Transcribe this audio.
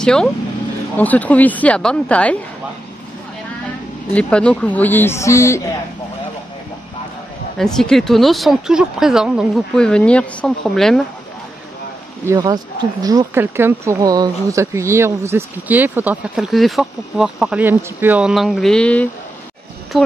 On se trouve ici à Bantai. Les panneaux que vous voyez ici, ainsi que les tonneaux, sont toujours présents, donc vous pouvez venir sans problème. Il y aura toujours quelqu'un pour vous accueillir, vous expliquer. Il faudra faire quelques efforts pour pouvoir parler un petit peu en anglais. Pour